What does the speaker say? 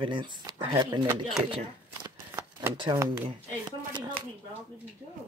Evidence happened in the kitchen. I'm telling you. Hey, somebody help me, bro.